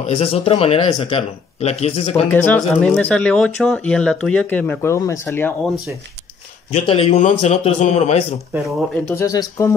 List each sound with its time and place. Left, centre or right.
0.0 s speech: left
2.3 s speech: centre
6.7 s speech: left
8.6 s speech: centre